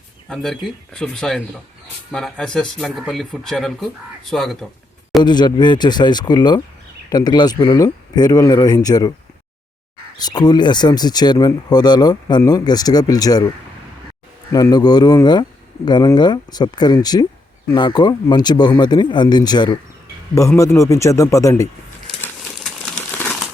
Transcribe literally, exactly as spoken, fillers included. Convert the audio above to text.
అందరికీ శుభ సాయంత్రం. మన ఎస్ఎస్ లంకపల్లి ఫుడ్ ఛానల్కు స్వాగతం. రోజు జడ్బిహెచ్ఎస్ హై స్కూల్లో టెన్త్ క్లాస్ పిల్లలు ఫేర్వెల్ నిర్వహించారు. School SMC chairman హోదాలో నన్ను గెస్ట్గా పిలిచారు. నన్ను గౌరవంగా, ఘనంగా సత్కరించి నాకు మంచి బహుమతిని అందించారు. బహుమతిని ఓపెన్ చేద్దాం పదండి.